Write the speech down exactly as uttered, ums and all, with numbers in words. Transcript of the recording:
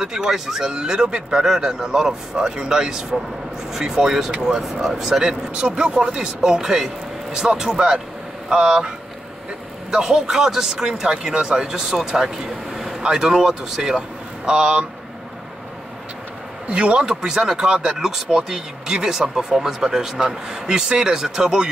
Quality wise, it's a little bit better than a lot of uh, Hyundais from three, four years ago I've, I've sat in. So build quality is okay. It's not too bad. Uh, it, the whole car just screams tackiness. Uh, it's just so tacky. I don't know what to say lah. Um, you want to present a car that looks sporty, you give it some performance, but there's none. You say there's a turbo.